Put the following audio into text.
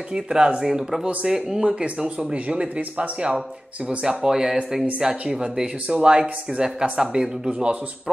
Aqui trazendo para você uma questão sobre geometria espacial. Se você apoia esta iniciativa, deixe o seu like. Se quiser ficar sabendo dos nossos